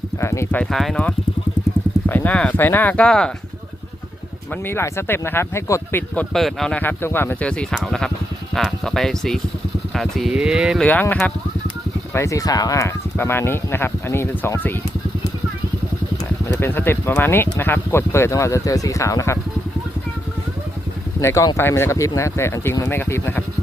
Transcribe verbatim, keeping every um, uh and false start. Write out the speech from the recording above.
อ่านี่ไฟท้ายเนาะ ไฟหน้าไฟหน้าก็ มันมีหลาย step นะครับ ให้กดปิดกดเปิดเอานะครับจนกว่ามันเจอสีขาวนะครับ อ่าต่อไปสีอ่าสีเหลืองนะครับ ไปสีขาวอ่าประมาณนี้นะครับ อันนี้เป็นสองสี อ่ะมันจะเป็น step ประมาณนี้นะครับ กดเปิดจนกว่าจะเจอสีขาวนะครับ ในกล้องไฟมันจะกระพริบนะ แต่อันจริงมันไม่กระพริบนะครับ